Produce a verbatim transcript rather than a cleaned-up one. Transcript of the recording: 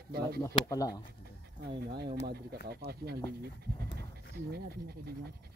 Ma- Masukal lang. Ay na, ayaw madre kakao kasi ang liit. Hindi natin ako din yan.